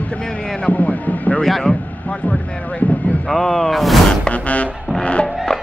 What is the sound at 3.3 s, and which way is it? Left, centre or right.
Speech, centre.